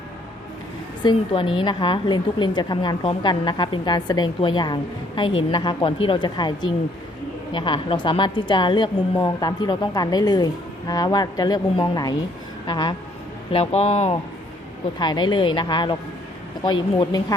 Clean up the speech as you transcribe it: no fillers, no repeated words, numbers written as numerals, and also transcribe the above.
ซึ่งตัวนี้นะคะเลนส์ทุกเลนส์จะทำงานพร้อมกันนะคะ เป็นการแสดงตัวอย่างให้เห็นนะคะ ก่อนที่เราจะถ่ายจริง เนี่ยค่ะเราสามารถที่จะเลือกมุมมองตามที่เราต้องการได้เลยนะคะ ว่าจะเลือกมุมมองไหนนะคะ แล้วก็ กดถ่ายได้เลยนะคะแล้วก็อีกโหมดหนึ่งค่ะ